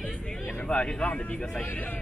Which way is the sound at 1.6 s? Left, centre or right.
Left.